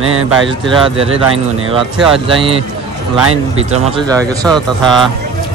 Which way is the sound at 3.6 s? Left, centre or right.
Centre.